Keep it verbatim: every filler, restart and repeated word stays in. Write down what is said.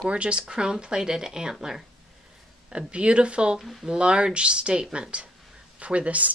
Gorgeous chrome-plated antler. A beautiful large statement for the